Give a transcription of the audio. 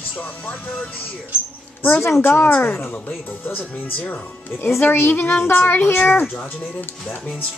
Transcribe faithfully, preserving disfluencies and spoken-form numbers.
Star Partner of the Year. Where's on guard? On the label doesn't mean zero. If Is there even on guard here? Hydrogenated, that means.